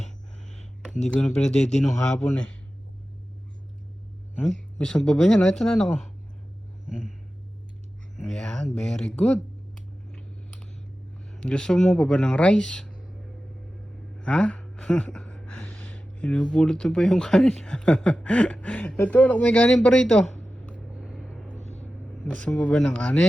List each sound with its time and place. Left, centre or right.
0.0 s a sound: left
1.4 s speech: centre
4.4 s speech: centre
8.3 s speech: centre
10.1 s a sound: centre
11.3 s speech: centre
14.2 s a woman's voice: centre
21.6 s vehicle: left
22.2 s speech: centre